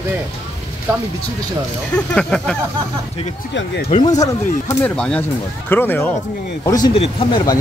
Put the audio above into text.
네, 땀이 미친 듯이 나네요. 되게 특이한 게 젊은 사람들이 판매를 많이 하시는 것 같아요. 그러네요. 우리나라 같은 경우에 어르신들이 판매를 많이.